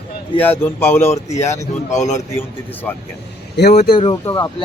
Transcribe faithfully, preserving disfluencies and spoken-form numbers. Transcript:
या दोन पावलावरती या आणि दोन पावलावरती येऊन तिथे स्वाद घ्या. हे होते रोखठोक आपल्या.